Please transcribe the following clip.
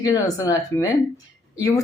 Gün olsun abime. Yumurta.